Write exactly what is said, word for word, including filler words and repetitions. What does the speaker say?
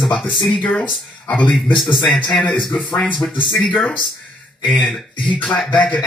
About the City Girls. I believe Mister Santana is good friends with the City Girls, and he clapped back at